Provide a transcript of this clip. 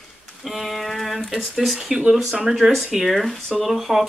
And it's this cute little summer dress here. It's a little halter.